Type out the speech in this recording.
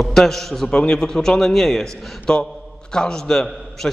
To też zupełnie wykluczone nie jest. To każde